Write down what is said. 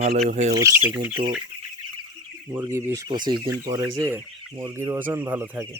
ভালোই হয়ে উঠছে, কিন্তু মুরগি 20-25 দিন পরে যে মুরগির ওজন ভালো থাকে।